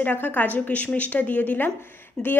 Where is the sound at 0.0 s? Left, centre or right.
Left.